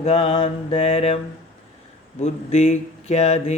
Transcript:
മുഖാന്തരം ബുദ്ധിക്കതി.